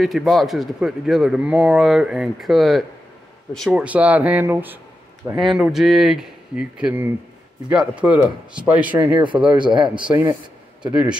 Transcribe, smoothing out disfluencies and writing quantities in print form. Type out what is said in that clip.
50 boxes to put together tomorrow and cut the short side handles. The handle jig, you've got to put a spacer in here for those that hadn't seen it to do the